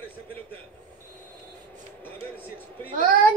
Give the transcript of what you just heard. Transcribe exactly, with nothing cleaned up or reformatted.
Esa pelota. A ver si exprime.